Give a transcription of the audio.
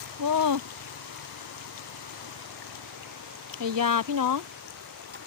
โอ้ ไอ้ยาพี่น้อง